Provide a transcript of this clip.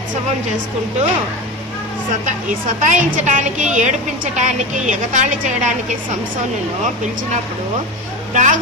ఉత్సవం చేసుకుంటూ సతాయించటానికి, ఏడిపించటానికి, ఎగతాళి చేయడానికి సంసోనును పిలిచినప్పుడు.